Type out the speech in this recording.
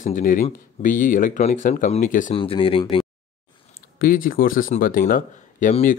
Engineering, BE Electronics and Communication Engineering. PG கோர்சஸ்ன்னு பார்த்தீங்கன்னா ME.